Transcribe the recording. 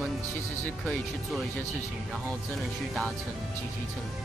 我们其实是可以去做一些事情，然后真的去达成集体。